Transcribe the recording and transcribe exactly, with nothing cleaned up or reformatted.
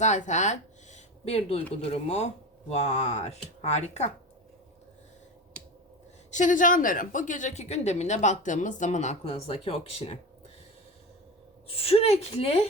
Zaten bir duygu durumu var. Harika. Şimdi canlarım, bu geceki gündemine baktığımız zaman aklınızdaki o kişinin sürekli